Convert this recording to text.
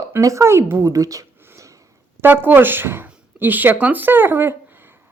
Нехай будуть. Також іще консерви.